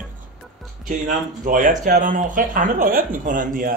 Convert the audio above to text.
که اینم رعایت کردن و خیلی همه رعایت می‌کنن دیگه.